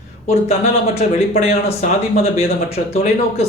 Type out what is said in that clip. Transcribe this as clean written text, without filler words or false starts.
ஒரு தன்னலமற்ற, வெளிப்படையான, சாதி மத பேதமற்ற தொலைநோக்கு.